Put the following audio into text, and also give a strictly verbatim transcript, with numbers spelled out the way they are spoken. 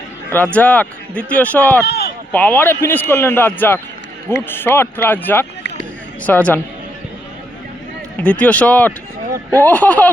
রাজ্জাক দ্বিতীয় শট পাওয়ারে ফিনিশ করলেন রাজ্জাক, গুড শট রাজ্জাক। শাহজাহান দ্বিতীয় শট, ও।